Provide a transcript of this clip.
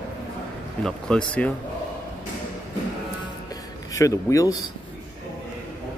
And up close here. Show the wheels.